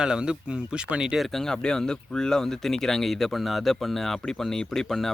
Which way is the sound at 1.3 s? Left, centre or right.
Centre.